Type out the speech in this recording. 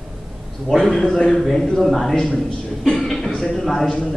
So what we did is I went to the management instead. We said to management.